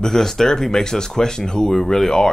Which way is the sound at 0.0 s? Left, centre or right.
Centre.